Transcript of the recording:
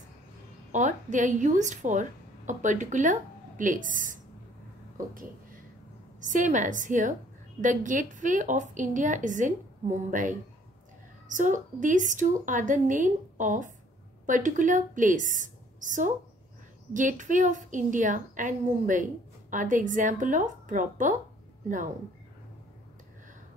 or they are used for a particular place. Okay. Same as here, the Gateway of India is in Mumbai. So these two are the name of particular place. So Gateway of India and Mumbai are the example of proper noun.